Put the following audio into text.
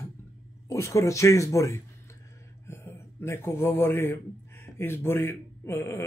Uskoro će izbori. Neko govori izbori.